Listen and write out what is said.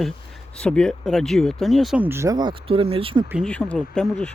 sobie radziły. To nie są drzewa, które mieliśmy 50 lat temu, że się